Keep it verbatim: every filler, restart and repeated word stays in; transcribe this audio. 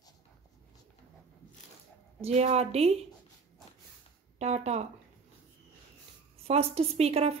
J R D Tata. First speaker of